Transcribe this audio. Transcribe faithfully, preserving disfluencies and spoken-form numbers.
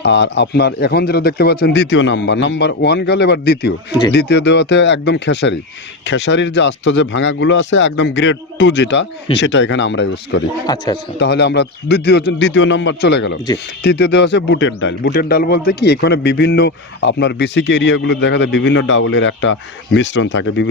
আর আপনার এখন যেটা দেখতে পাচ্ছেন দ্বিতীয় number, number one গেল, এবার দ্বিতীয়। জি। দ্বিতীয় দেওয়াতে একদম খেসারি, খেসারির যে আস্ত যে ভাঙাগুলো আছে একদম গ্রেড টু যেটা, সেটা এখানে আমরা ইউজ করি। আচ্ছা আচ্ছা। তাহলে আমরা দ্বিতীয় দ্বিতীয় নাম্বার চলে গেল। জি। তৃতীয় দেওয়া আছে বুটের ডাল। বুটের ডাল বলতে কি, এখানে বিভিন্ন আপনার বেসিক এরিয়াগুলো দেখা যায় বিভিন্ন ডাউলের একটা মিশ্রণ থাকে, বিভিন্ন।